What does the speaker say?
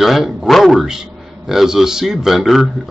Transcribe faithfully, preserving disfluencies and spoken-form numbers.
Giant Growers as a seed vendor.